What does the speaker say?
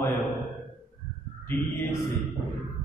DAC.